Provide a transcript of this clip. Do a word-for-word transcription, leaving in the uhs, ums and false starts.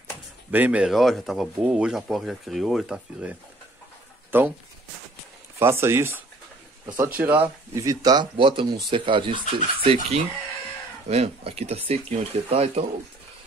Bem melhor, já tava boa. Hoje a porca já criou e tá filé. Então, faça isso. É só tirar, evitar, bota um cercadinho sequinho. Tá vendo? Aqui tá sequinho onde que tá, então.